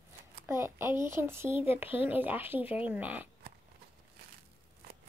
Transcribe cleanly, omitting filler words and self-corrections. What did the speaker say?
But as you can see, the paint is actually very matte.